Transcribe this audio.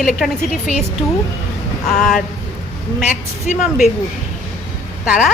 Electronic city phase 2 আর maximum Begur তারা।